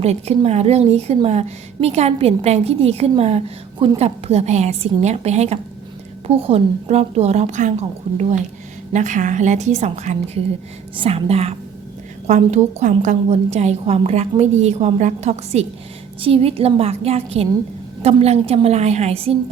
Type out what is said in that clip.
เร็จขึ้นมาเรื่องนี้ขึ้นมา มีการเปลี่ยนแปลงที่ดีขึ้นมา คุณกลับเผื่อแผ่สิ่งนี้ไปให้กับ ผู้คนรอบตัวรอบข้างของคุณด้วยนะคะ และที่สำคัญคือสามดาบ ความทุกข์ความกังวลใจ ความรักไม่ดี ความรัก toxic ชีวิตลำบากยากเข็ญกำลังจะมลายหายสิ้น